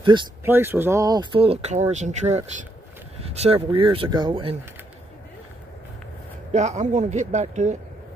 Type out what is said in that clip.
This place was all full of cars and trucks several years ago, and yeah, I'm going to get back to it.